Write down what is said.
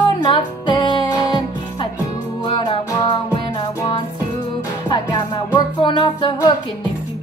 Nothing. I do what I want when I want to. I got my work phone off the hook, and if you